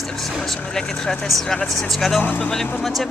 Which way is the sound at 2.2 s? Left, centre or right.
Left.